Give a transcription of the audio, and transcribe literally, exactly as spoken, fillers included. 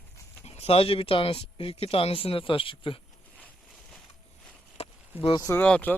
Sadece bir tanesi, iki tanesinde taş çıktı. Burası rahat rahat.